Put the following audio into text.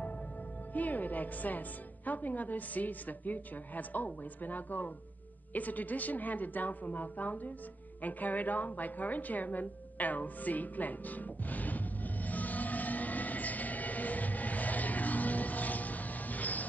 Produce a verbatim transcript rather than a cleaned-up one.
Here at X S, helping others seize the future has always been our goal. It's a tradition handed down from our founders and carried on by current chairman, L C Clench.